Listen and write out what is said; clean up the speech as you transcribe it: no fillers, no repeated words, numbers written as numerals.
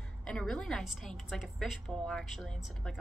And a really nice tank. It's like a fish bowl actually, instead of like a